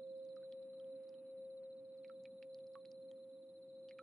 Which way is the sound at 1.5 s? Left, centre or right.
Right.